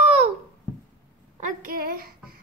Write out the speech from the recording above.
Okay.